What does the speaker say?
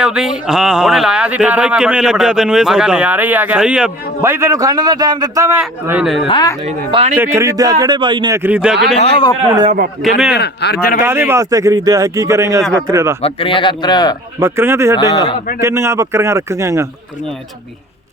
اوہدی۔ ہاں۔ اوہنے لایا سی 18۔ تے بائی کیویں لگیا تینوں ایہہ سودا؟ نظارہ ہی آ گیا۔ صحیح ہے۔ بائی تینوں کھان دا ٹائم دتا میں؟ نہیں نہیں۔ ہیں؟ پانی پین تے خریدیا دتا؟ کیہڑے بائی نے خریدیا، کیہڑے نے؟ آ باپو نے، آ باپو۔ کیویں؟ ارجن۔ کاہدے واسطے خریدیا ہے؟ کی کرے گا اس بکرے دا؟ بکریاں خاطر۔ بکریاں تے چھڈے گا؟ کنیاں بکریاں رکھیاں گا؟ بکریاں 26۔